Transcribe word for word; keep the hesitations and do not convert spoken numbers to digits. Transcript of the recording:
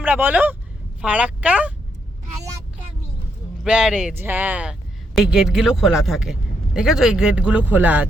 আমরা বলো ফারাক্কা ব্যারেজ। হ্যাঁ, এই গেটগুলো খোলা থাকে, দেখেছো? এই গেটগুলো খোলা আছে।